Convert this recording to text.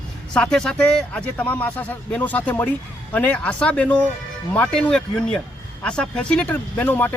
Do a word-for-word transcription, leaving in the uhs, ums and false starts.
સાથે સાથે આજે તમામ આશા બહેનો સાથે મળી અને આશા બહેનો માટેનું એક યુનિયન, આશા ફેસિલિટર બહેનો માટે.